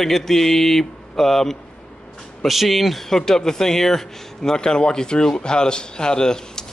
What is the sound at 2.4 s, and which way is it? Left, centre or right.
Speech, centre.